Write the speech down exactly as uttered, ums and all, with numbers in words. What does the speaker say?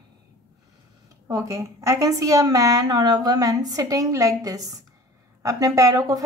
Okay, I can see a man or a woman sitting like this, अपने पैरों को।